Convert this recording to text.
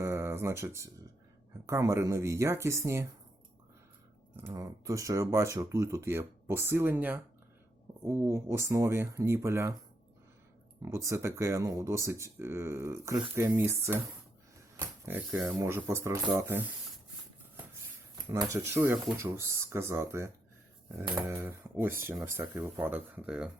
Значить, камери нові, якісні. То, що я бачу, тут є посилення у основі ніпеля, бо це таке, ну, досить крихке місце, яке може постраждати. Значить, що я хочу сказати? Ось ще на всякий випадок, де.